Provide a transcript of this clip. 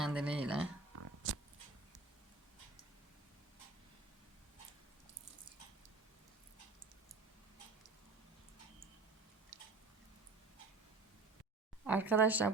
Mendiliyle. Arkadaşlar.